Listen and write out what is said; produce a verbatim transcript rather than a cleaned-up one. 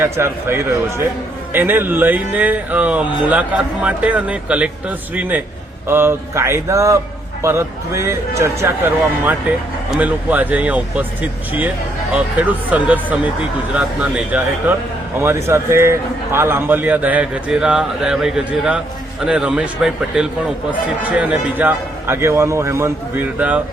અત્યાચાર થઈ રહ્યો છે એને લઈને અ, મુલાકાત માટે અને કલેક્ટરશ્રીને અ, કાયદા પરત્વે ચર્ચા કરવા માટે અમે લોકો આજે અહીંયા ઉપસ્થિત છીએ. અ, ખેડૂત સંઘર્ષ સમિતિ ગુજરાતના નેજા હેઠળ અમારી સાથે પાલ આંબલિયા, દયા ગજેરા, દયાભાઈ ગજેરા અને રમેશભાઈ પટેલ પણ ઉપસ્થિત છે અને બીજા આગેવાનો હેમંત વિરડા.